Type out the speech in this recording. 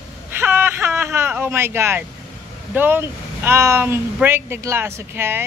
Ha ha ha. Oh my God. Don't break the glass, okay?